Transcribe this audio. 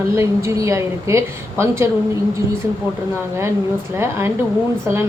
நல்ல இன்ஜுரி ஆகிருக்கு, பங்க்சர் இன்ஜுரிஸ்ன்னு போட்டிருந்தாங்க நியூஸில். அண்டு வூண்ட்ஸ் எல்லாம்.